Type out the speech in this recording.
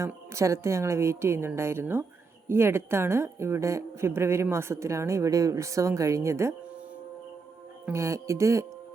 ശരത്ത് ഞങ്ങളെ വെയിറ്റ് ചെയ്യുന്നുണ്ടായിരുന്നു. ഈ അടുത്താണ് ഇവിടെ ഫെബ്രുവരി മാസത്തിലാണ് ഇവിടെ ഉത്സവം കഴിഞ്ഞത്. ഇത്.